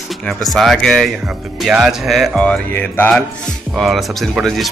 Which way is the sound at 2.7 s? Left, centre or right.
Left.